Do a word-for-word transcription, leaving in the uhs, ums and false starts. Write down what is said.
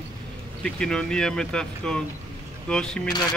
Και κοινωνία μετά αυτόν. Δώσει μην.